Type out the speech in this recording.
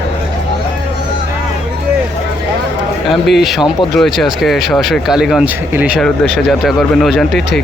MB সম্পদ রয়েছে আজকে সরাসরি কালীগঞ্জ ইলিশার উদ্দেশ্যে যাত্রা করবে নৌযানটি। ঠিক।